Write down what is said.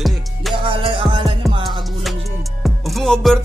Hindi, akala niya makakagulang siya eh. Umover.